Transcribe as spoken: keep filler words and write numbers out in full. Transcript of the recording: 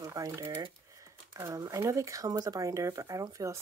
A binder. Um, I know they come with a binder, but I don't feel